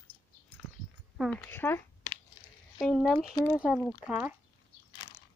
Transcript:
Așa. Îi dăm și lui Raluca.